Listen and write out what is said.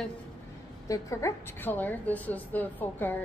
The correct color, this is the FolkArt